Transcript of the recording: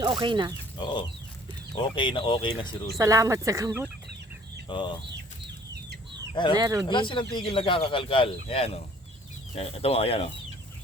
Okay na. Oo. Okay na okay na si Rudy. Salamat sa gamot. Oo. Ayan, oh. Ne, Rudy. Wala silang tigil nagkakakalkal. Ayan, oh. Ayan, ito mo, ayan, oh.